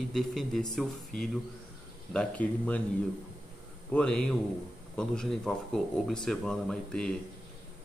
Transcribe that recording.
E defender seu filho daquele maníaco. Porém, quando o Genival ficou observando a Maitê.